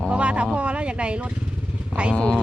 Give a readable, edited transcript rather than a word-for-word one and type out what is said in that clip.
เพราะว่าถ้าพ่อเราอยากได้รถไถสูง